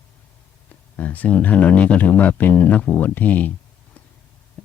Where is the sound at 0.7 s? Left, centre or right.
Left.